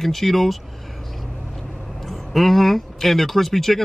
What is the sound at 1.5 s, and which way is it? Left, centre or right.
Vehicle, centre.